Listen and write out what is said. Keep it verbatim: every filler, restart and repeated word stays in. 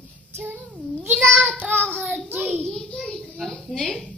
गिराता है। ये क्या लिखा है? अपने।